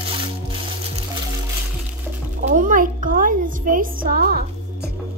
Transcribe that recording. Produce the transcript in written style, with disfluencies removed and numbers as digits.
Oh my god, it's very soft.